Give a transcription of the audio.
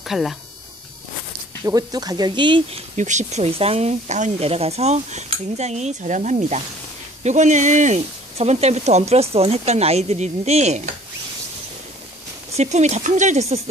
칼라. 요것도 가격이 60% 이상 다운이 내려가서 굉장히 저렴합니다. 요거는 저번 달부터 1+1 했던 아이들인데 제품이 다 품절됐었어요.